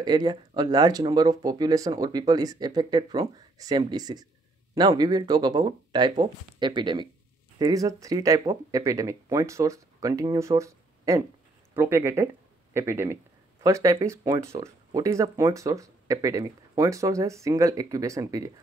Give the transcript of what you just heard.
Area, a large number of population or people is affected from same disease. Now we will talk about type of epidemic. There is a three type of epidemic: point source, continuous source and propagated epidemic. First type is point source. What is a point source epidemic? Point source has single incubation period.